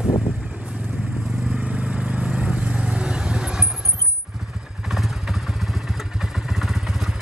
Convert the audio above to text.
(no speech)